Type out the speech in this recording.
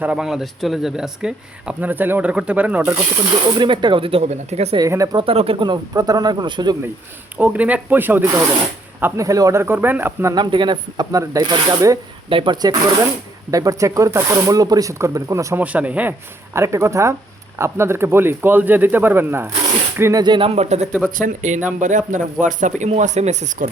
সারা বাংলাদেশ চলে যাবে আজকে। আপনারা চাইলে অর্ডার করতে পারেন। অর্ডার করতে কিন্তু অগ্রিম এক টাকাও দিতে হবে না, ঠিক আছে? এখানে প্রতারণার কোনো সুযোগ নেই। অগ্রিম এক পয়সাও দিতে হবে না। আপনি খালি অর্ডার করবেন, আপনার নাম ঠিকানা, আপনার ডাইপার যাবে, ডাইপার চেক করবেন, ডাইপার চেক করে তারপরে মূল্য পরিশোধ করবেন, কোনো সমস্যা নেই। হ্যাঁ, আরেকটা কথা আপনাদেরকে বলি, কল যে দিতে পারবেন না, স্ক্রিনে যে নাম্বারটা দেখতে পাচ্ছেন এই নাম্বারে আপনারা হোয়াটসঅ্যাপ ইমো আছে, মেসেজ করবেন।